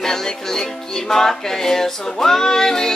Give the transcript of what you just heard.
Mele Kalikimaka is Hawaii.